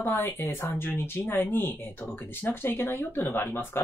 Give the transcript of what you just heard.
場合、30日以内に届け出しなくちゃいけないよというのがありますか。